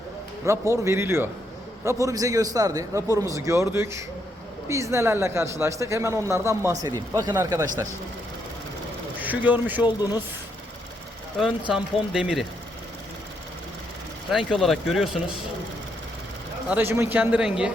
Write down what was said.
Rapor veriliyor. Raporu bize gösterdi. Raporumuzu gördük. Biz nelerle karşılaştık? Hemen onlardan bahsedeyim. Bakın arkadaşlar. Şu görmüş olduğunuz ön tampon demiri. Renk olarak görüyorsunuz. Aracımın kendi rengi.